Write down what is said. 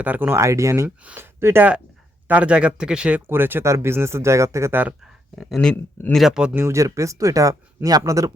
তার কোনো আইডিয়া নেই। তো এটা তার জায়গার থেকে সে করেছে, তার বিজনেসের জায়গার থেকে, তার নিরাপদ নিউজের পেজ। তো এটা নিয়ে আপনাদের।